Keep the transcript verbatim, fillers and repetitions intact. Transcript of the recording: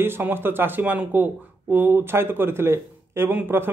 ସମସ୍ତ ଚାଷୀମାନଙ୍କୁ ଉତ୍ସାହିତ କରିଥିଲେ ଏବଂ ପ୍ରଥମେ।